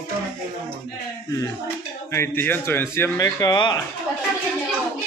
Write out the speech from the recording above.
Hei ti hian chaw an siam mek a.